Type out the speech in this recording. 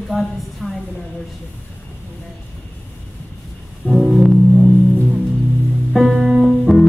God this time in our worship. Amen.